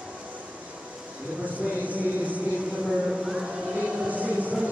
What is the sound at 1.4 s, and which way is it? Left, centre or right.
Speech, right.